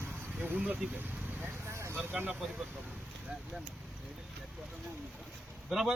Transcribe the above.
એ હું નથી કહી, સરકારના પરિપત્ર બરાબર.